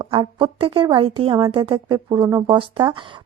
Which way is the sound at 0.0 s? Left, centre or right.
Centre.